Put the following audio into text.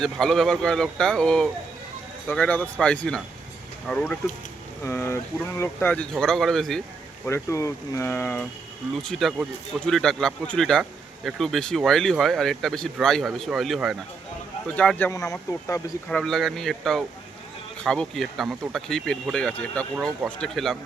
যে ভালো ব্যবহার করা লোকটা, ও তরকারিটা অত স্পাইসি না। আর ওর একটু পুরনো লোকটা যে ঝগড়া করে বেশি, ওর একটু লুচিটা কচুরিটা, ক্লাব কচুরিটা একটু বেশি অয়েলি হয়, আর এরটা বেশি ড্রাই হয়, বেশি অয়েলি হয় না। তো যার যেমন, আমার তো ওরটা বেশি খারাপ লাগেনি, এরটাও খাবো কি এরটা, আমার তো ওটা খেয়েই পেট ভরে গেছে, এটা কোনো রকম কষ্টে খেলাম।